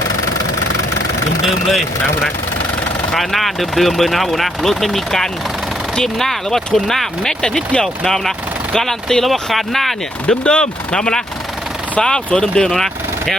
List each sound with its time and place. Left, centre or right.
3.2 s speech: centre
7.4 s speech: left; by 9.9 s centre
10.2 s speech: left
12.7 s a sound: centre